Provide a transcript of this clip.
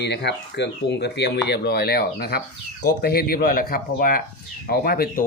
นี่นะครับ เครื่องปรุงก็เตรียมไว้เรียบร้อยแล้วนะครับกบก็เฮ็ดเรียบร้อยแล้วครับ เพราะว่าเอามาเป็นโต